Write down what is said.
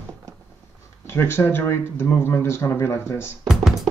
To exaggerate, the movement is going to be like this.